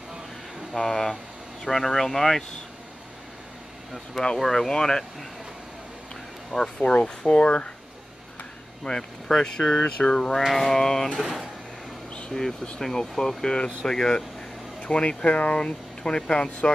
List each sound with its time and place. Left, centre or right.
0.7 s speech: centre
4.1 s speech: left
4.4 s speech: centre
4.6 s speech: left
6.8 s speech: left
8.8 s speech: left
10.1 s speech: centre
10.8 s speech: centre
12.3 s speech: centre
14.8 s speech: left
16.0 s speech: left